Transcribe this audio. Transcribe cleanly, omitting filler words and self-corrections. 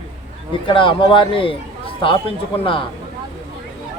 ఇక్కడ అమ్మవారిని స్థాపించుకున్న.